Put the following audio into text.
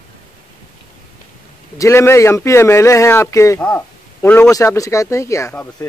जिले में MP MLA हैं आपके, हाँ। उन लोगों से आपने शिकायत नहीं किया? सबसे।